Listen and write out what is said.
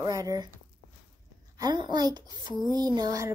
Rider. I don't like fully know how to.